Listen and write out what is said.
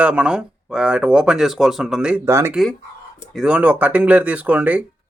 మనం ఇటు ఓపెన్ చేసుకోవాల్సి ఉంటుంది. దానికి ఇదిగోండి ఒక కటింగ్ ప్లేయర్ తీసుకోండి.